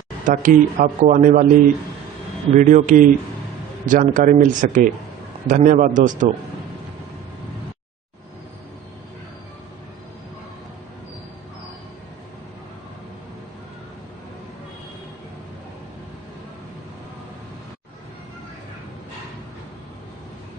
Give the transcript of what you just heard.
ताकि आपको आने वाली वीडियो की जानकारी मिल सके। धन्यवाद दोस्तों।